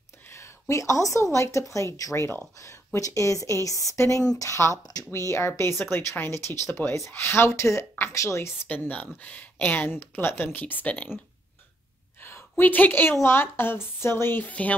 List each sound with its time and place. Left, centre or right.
0.3 s a woman's voice: left
3.9 s speech: left
4.8 s speech: left
5.5 s speech: left
8.6 s speech: left
12.2 s a sound: left
13.2 s speech: left
14.4 s speech: left